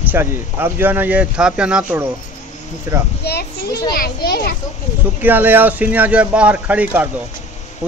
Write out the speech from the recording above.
अच्छा जी, अब जो है ना ये थापियाँ ना तोड़ो। दूसरा सुकियाँ ले आओ, सीनियाँ जो है बाहर खड़ी कर दो।